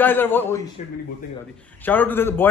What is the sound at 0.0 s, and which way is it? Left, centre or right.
Speech, centre.